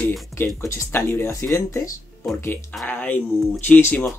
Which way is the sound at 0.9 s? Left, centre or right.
Left.